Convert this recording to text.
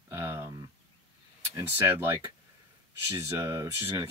And said, like, she's gonna